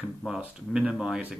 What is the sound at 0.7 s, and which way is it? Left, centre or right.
Speech, centre.